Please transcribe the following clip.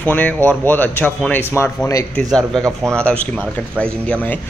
Phone है और बहुत अच्छा फ़ोन है, स्मार्टफोन है। 31,000 रुपये का फ़ोन आता है, उसकी मार्केट प्राइस इंडिया में है।